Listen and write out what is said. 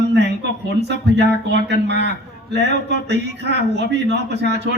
ำแหน่งก็ขนทรัพยากรกันมา แล้วก็ตีค่าหัวพี่น้องประชาชน